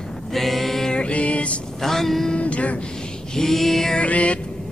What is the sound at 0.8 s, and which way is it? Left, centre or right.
Music, left.